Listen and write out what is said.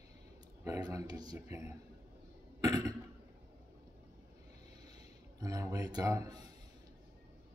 But everyone disappeared. And I wake up.